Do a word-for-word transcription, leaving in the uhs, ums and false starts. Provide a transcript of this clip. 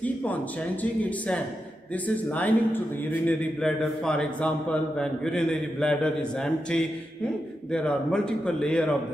Keep on changing itself. This is lining to the urinary bladder. For example, when urinary bladder is empty, hmm, there are multiple layer of the